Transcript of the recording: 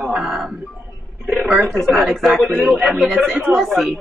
Birth is not exactly, I mean, it's messy.